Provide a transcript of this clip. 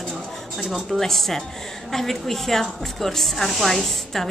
Mae wedi bod yn bleser. A hefyd gweithio, wrth gwrs, ar gwaith Dafydd.